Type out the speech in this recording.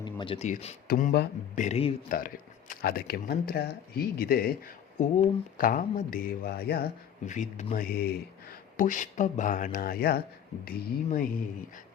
ನಿಮ್ಮ ಜೊತೆ ತುಂಬ ಬೆರೆಯುತ್ತಾರೆ. ಅದಕ್ಕೆ ಮಂತ್ರ ಹೀಗಿದೆ: ಓಂ ಕಾಮದೇವಾಯ ವಿದ್ಮಹೇ ಪುಷ್ಪಬಾಣಾಯ ಧೀಮಹಿ.